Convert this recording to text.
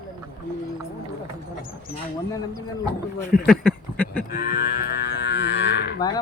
நான் ஒன்றை நம்பி தானே விட்டு போகிறேன். வர.